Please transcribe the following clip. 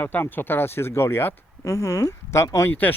Tam co teraz jest Goliat. Tam oni też.